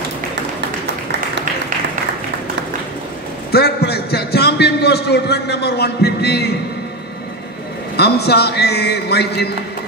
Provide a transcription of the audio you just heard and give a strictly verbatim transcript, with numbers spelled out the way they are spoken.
Third place, champion goes to truck number one fifty, Amsa A. My Gym.